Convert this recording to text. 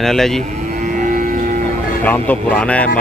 है जी, काम तो पुराना है।